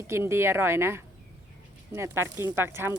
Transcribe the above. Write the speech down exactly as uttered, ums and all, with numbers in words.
กินดีอร่อยนะ เนี่ยตัดกิ่งปักชำ